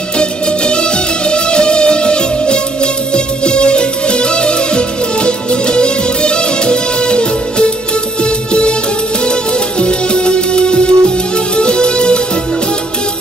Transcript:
(no speech)